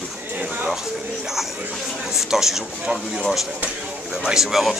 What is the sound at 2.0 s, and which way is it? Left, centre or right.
Speech, centre.